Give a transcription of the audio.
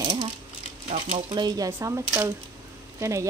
Ha. Đọt 1 ly dài 6,4 m. Cây này.